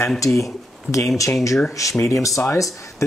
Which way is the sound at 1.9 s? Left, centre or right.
Left.